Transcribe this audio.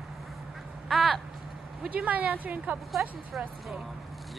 Would you mind answering a couple questions for us today?